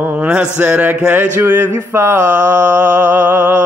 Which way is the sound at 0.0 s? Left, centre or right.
Right.